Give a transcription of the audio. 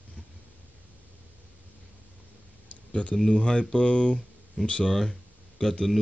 Got the new hypo. I'm sorry. Got the new